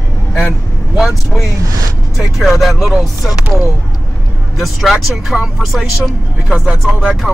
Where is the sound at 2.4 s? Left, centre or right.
Centre.